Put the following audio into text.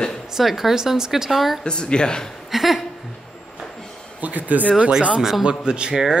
Is that Carson's guitar? This is, yeah. Look at this placement. Awesome. Look, the chair.